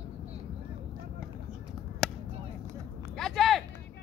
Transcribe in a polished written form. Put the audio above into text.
Catch.